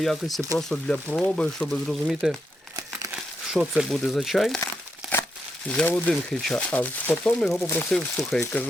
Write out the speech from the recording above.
Якості просто для проби, щоб зрозуміти, що це буде за чай. Взяв один хейча, а потім його попросив, слухай, кажу.